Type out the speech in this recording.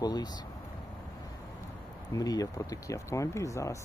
Колись мріяв про такий автомобіль, зараз.